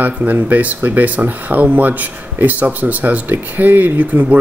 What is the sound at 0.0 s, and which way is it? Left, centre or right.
Speech, right.